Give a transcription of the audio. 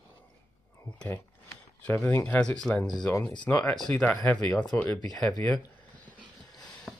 Okay, so everything has its lenses on. It's not actually that heavy. I thought it'd be heavier.